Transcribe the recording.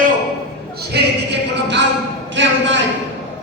সেই দিকে কোনো কাজ খেয়াল নাই।